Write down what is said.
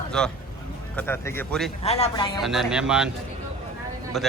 જો કથા થઈ ગઈ પૂરી અને મહેમાન બધા.